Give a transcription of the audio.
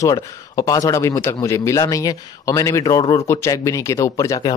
और पासवर्ड अभी तक मुझे मिला नहीं है और मैंने भी ड्रॉ को चेक भी नहीं किया था। ऊपर जाके।